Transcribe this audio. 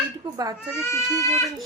এইটুকু বাচ্চাকে কিছুই বোঝেন।